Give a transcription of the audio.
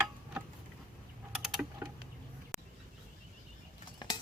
(no speech)